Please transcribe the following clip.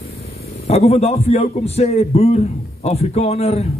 Ek wil vandag vir jou kom sê, boer, Afrikaner,